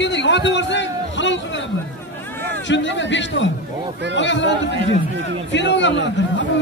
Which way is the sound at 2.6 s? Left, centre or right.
Left.